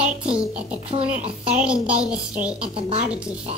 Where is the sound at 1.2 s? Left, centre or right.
Right.